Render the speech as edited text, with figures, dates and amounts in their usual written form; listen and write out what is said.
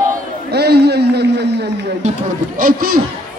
Ay, ay, ay, ay, ay, ay. Akuh.